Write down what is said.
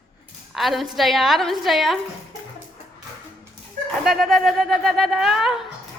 ஆரம்பிச்சிட்டாயா, ஆரம்பிச்சிட்டாயா. அடடடடடடடடடா.